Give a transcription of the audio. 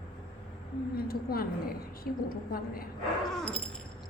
มันทุกวันเลยขี้หูทุกวันเลยอะ